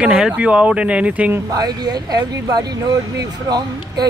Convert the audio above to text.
Can help you out in anything. My dear, everybody knows me from A.